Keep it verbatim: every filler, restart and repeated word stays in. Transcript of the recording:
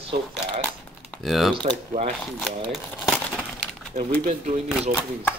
So fast. Yeah. It's like flashing by. And we've been doing these openings.